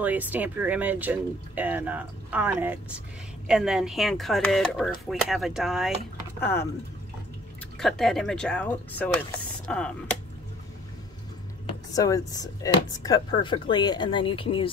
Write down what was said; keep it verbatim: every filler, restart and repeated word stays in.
Stamp your image and, and uh, on it, and then hand cut it, or if we have a die, um, cut that image out so it's um, so it's it's cut perfectly, and then you can use